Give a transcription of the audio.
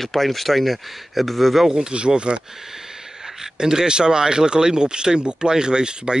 Pleinenfestijn hebben we wel rondgezworven. En de rest zijn we eigenlijk alleen maar op het Steenbroekplein geweest bij